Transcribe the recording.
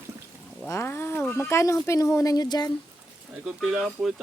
Wow! Magkano ang pinuhunan nyo dyan? Ay, kunti lang po ito.